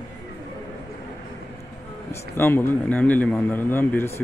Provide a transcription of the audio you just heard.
İstanbul'un önemli limanlarından birisi.